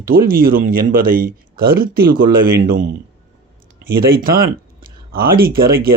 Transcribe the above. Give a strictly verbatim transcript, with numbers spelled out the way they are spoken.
தோல்வியுறும் என்பதை கருத்தில் கொள்ள வேண்டும். இதைத்தான் ஆடி கரைக்கிற.